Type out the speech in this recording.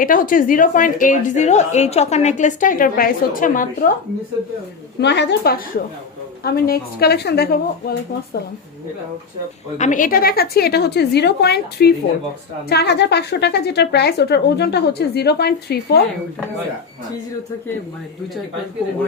এটা হচ্ছে 0.80। এই চকা নেকলেসটা, এটার প্রাইস হচ্ছে মাত্র 9500। আমি নেক্সট কালেকশন দেখাবো। ওয়ালাইকুম আসসালাম। আমি এটা দেখাচ্ছি, এটা হচ্ছে 0.34, 4500 টাকা যেটার প্রাইস। ওটার ওজনটা হচ্ছে 0.34। 30 থেকে মানে 2-4 পয়েন্ট কম।